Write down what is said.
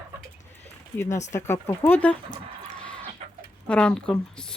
І в нас така погода. Ранком.